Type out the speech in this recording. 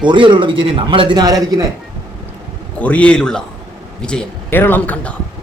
കൊറിയയിലുള്ള വിജയനെ നമ്മൾ എന്തിനാ ആരാധിക്കുന്നേ? കൊറിയയിലുള്ള വിജയൻ കേരളം കണ്ട.